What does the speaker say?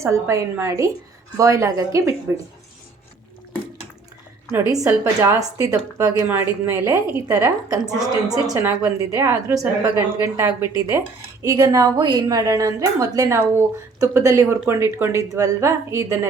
ಸ್ವಲ್ಪ ಏನು ಮಾಡಿ ಬಾಯ್ಲ್ ಆಗೋಕ್ಕೆ ಬಿಟ್ಬಿಡಿ. ನೋಡಿ, ಸ್ವಲ್ಪ ಜಾಸ್ತಿ ದಪ್ಪಗೆ ಮಾಡಿದ ಮೇಲೆ ಈ ಥರ ಕನ್ಸಿಸ್ಟೆನ್ಸಿ ಚೆನ್ನಾಗಿ ಬಂದಿದೆ. ಆದರೂ ಸ್ವಲ್ಪ ಗಂಟು ಗಂಟಾಗ್ಬಿಟ್ಟಿದೆ. ಈಗ ನಾವು ಏನು ಮಾಡೋಣ ಅಂದರೆ, ಮೊದಲೇ ನಾವು ತುಪ್ಪದಲ್ಲಿ ಹುರ್ಕೊಂಡು ಇಟ್ಕೊಂಡಿದ್ವಲ್ವ, ಇದನ್ನು.